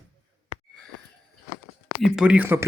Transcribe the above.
І поріг.